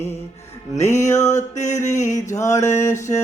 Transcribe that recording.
নিয়তির ঝড় এসে।